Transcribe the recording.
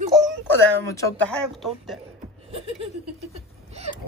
こうんこだよ、もうちょっと早く取って。